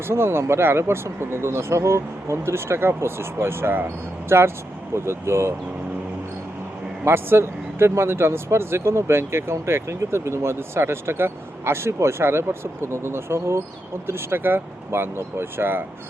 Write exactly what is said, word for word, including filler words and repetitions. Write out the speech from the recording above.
Personal নাম্বারে আড়াই percent প্রণোদনা সহ উনত্রিশ টাকা পঁচিশ পয়সা চার্জ প্রযোজ্য। মার্চেন্ট্রেড মানি ট্রান্সফার যে কোনো ব্যাংক অ্যাকাউন্টে এক রিঙ্গিতের বিনিময়ে দিচ্ছে আঠাশ টাকা আশি পয়সা, আড়াই পার্সেন্ট প্রণোদনা সহ উনত্রিশ টাকা বান্ন পয়সা।